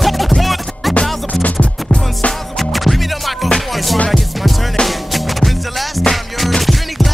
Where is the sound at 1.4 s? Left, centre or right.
Left.